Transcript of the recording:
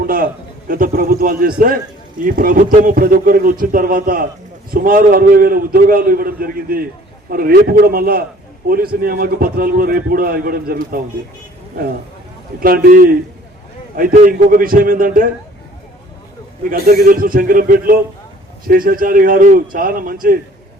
గత ప్రభుత్వాలు చేస్తే ఈ ప్రభుత్వము ప్రతి ఒక్కరికి వచ్చిన తర్వాత సుమారు 60,000 ఉద్యోగాలు ఇవ్వడం జరిగింది. మరి రేపు కూడా మళ్ళా పోలీసు నియామక పత్రాలు కూడా రేపు కూడా ఇవ్వడం జరుగుతూ ఉంది. ఇట్లాంటి అయితే ఇంకొక విషయం ఏంటంటే మీకు అందరికీ తెలుసు, శంకరంపేటలో శేషాచారి గారు చాలా మంచి